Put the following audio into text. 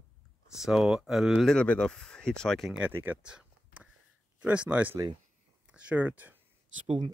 So a little bit of hitchhiking etiquette. Dress nicely. Shirt, spoon.